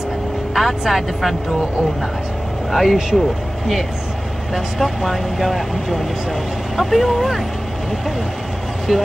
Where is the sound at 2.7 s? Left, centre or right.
Centre.